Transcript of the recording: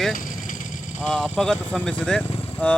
ಅಪಘಾತ ಸಂಭವಿಸಿದೆ.